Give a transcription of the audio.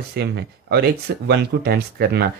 Same है और x 1 को टेंड्स करना।